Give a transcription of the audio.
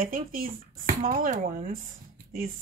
I think these smaller ones, these